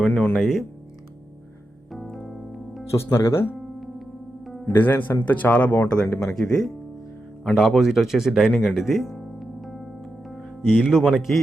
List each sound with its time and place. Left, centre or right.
0.3 s speech: centre
1.9 s music: centre
2.9 s speech: left
4.7 s speech: left
6.0 s speech: centre
7.5 s speech: centre
9.1 s music: centre
10.7 s speech: centre